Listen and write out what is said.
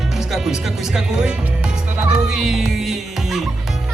Skakuj, skakuj, skakuj. Prosto na dół i.